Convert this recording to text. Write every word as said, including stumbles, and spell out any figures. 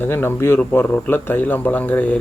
நம்பியூர் போகிற ரோட்டில் தைலம்பலங்கிற ஏரியா.